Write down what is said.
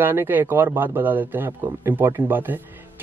लगाने का एक और बात बता देते हैं आपको, इम्पोर्टेंट बात है।